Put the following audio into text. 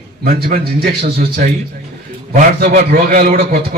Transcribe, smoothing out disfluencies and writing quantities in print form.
మంచి మంచి ఇంజెక్షన్స్ వచ్చాయి. వాటితో పాటు రోగాలు కూడా కొత్త.